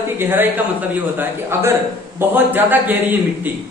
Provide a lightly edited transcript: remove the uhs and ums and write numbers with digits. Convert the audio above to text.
की गहराई का मतलब ये होता है कि अगर बहुत ज्यादा गहरी है मिट्टी,